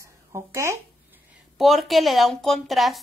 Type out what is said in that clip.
¿ok? Porque le da un contraste.